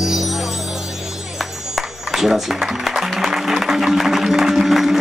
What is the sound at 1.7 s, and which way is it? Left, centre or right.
Music, centre.